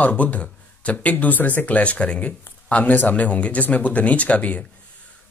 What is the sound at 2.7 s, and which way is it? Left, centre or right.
Speech, left.